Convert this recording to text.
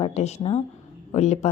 పట్టేసిన ఉల్లిపాయ.